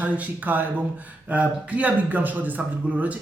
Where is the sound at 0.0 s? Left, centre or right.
Right.